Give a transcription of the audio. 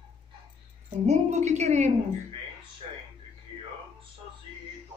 O mundo que queremos. Convivência entre crianças e idosos.